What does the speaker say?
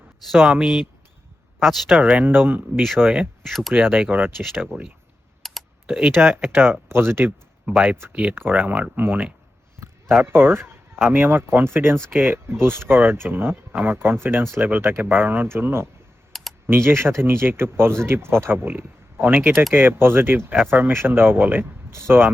So আমি 5টা random বিষয়ে শুকরিয়া আদায় করার চেষ্টা করি। তো এটা একটা positive vibe create করে আমার মনে। তারপর আমি আমার কনফিডেন্সকে বুস্ট করার জন্য, আমার কনফিডেন্স লেভেলটাকে বাড়ানোর জন্য নিজের সাথে নিজে একটু পজিটিভ কথা বলি। অনেকে এটাকে পজিটিভ অ্যাফার্মেশন দেওয়া বলে। সো আমি